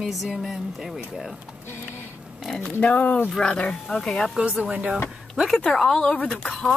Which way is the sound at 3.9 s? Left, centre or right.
Centre.